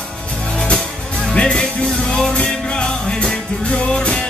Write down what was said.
Mais j'ai toujours mes bras et j'ai toujours mes